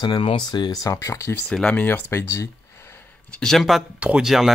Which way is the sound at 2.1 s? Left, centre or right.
Left.